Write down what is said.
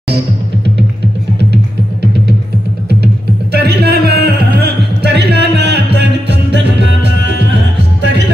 తరినానా తరినానా తని తందనానా.